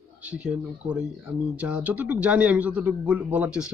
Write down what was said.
শিখেন করেই আমি যতটুকু জানি আমি ততটুকু বলার চেষ্টা।